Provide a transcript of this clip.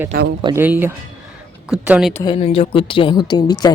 તાવ ઉપર જોઈ લ્યો. કૂતરોની તો હે ને, જો કૂતરી અહીં હુતી બિચારી.